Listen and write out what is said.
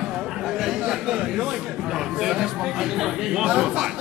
Walls to a 5.